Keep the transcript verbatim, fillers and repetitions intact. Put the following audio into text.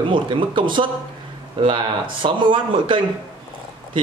Một cái mức công suất là sáu mươi oát mỗi kênh.